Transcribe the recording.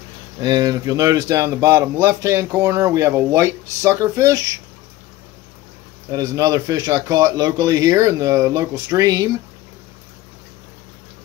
And if you'll notice down the bottom left-hand corner, we have a white suckerfish. That is another fish I caught locally here in the local stream.